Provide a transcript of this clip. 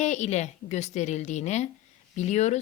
ile gösterildiğini biliyoruz.